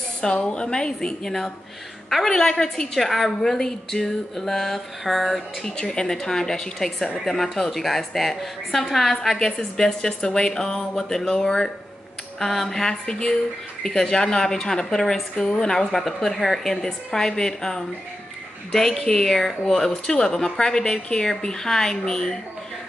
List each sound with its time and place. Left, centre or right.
0.3 s a woman's voice: left; by 5.7 s centre
5.8 s a woman's voice: centre
12.4 s a woman's voice: centre
13.0 s speech: left
13.8 s a woman's voice: centre